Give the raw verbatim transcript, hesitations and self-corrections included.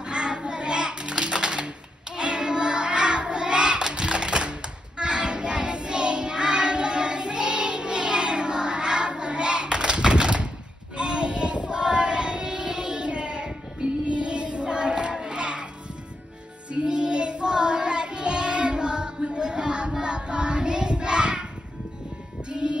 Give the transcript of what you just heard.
Alphabet. Animal alphabet. I'm gonna sing, I'm gonna sing the animal alphabet. A is for a beaver. B is for a cat. C is for a camel with a hump up on his back. D.